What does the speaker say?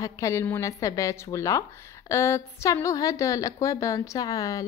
هكا للمناسبات ولا تستعملوا هاد الاكواب نتاع.